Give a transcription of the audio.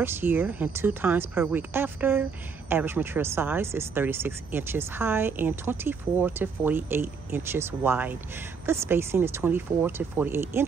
First year and 2 times per week after. Average mature size is 36 inches high and 24 to 48 inches wide. The spacing is 24 to 48 inches.